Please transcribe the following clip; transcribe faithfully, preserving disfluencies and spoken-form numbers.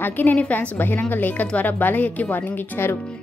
Akkineni fans బహిరంగ లేఖ ద్వారా బాలయ్యకి వార్నింగ్ ఇచ్చారు.